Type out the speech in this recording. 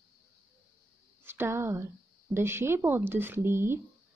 Star. The shape of this leaf.